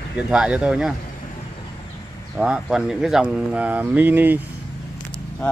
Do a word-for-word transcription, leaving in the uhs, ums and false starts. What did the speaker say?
Điện thoại cho tôi nhá. Đó, còn những cái dòng mini.